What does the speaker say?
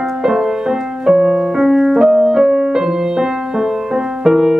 (no speech)